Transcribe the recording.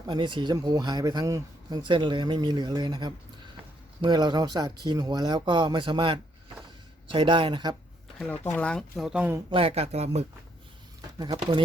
อันนี้สีชมพูหายไปทั้งเส้นเลยไม่มีเหลือเลยนะครับ เมื่อเราทำความสะอาดคีนหัวแล้วก็ไม่สามารถ ใช้ได้นะครับ ให้เราต้องล้างเราต้องไล่อากาศตลับหมึก นะครับ ตัวนี้